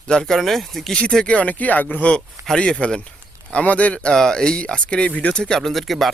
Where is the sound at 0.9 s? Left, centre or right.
Centre.